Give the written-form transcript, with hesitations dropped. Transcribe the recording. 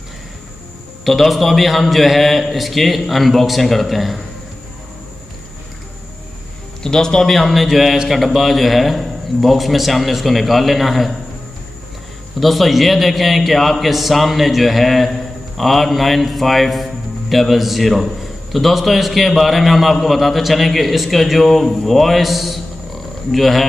तो दोस्तों अभी हम जो है इसकी अनबॉक्सिंग करते हैं। तो दोस्तों अभी हमने जो है इसका डब्बा जो है बॉक्स में से हमने इसको निकाल लेना है। तो दोस्तों ये देखें कि आपके सामने जो है R9500। तो दोस्तों इसके बारे में हम आपको बताते चलें कि इसका जो वॉइस जो है।